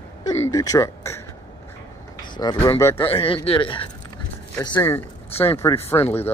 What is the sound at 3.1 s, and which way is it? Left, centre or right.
Speech, left.